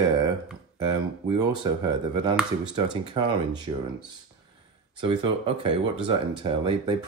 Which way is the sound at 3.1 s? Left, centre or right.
Centre.